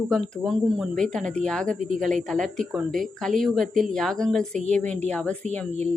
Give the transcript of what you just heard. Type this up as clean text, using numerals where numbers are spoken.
துவங்கும் முன்பே தனது யாக விதிகளை தளர்த்திக் கொண்டு, கலியுகத்தில் யாகங்கள் செய்ய வேண்டிய அவசியம் இல்லை.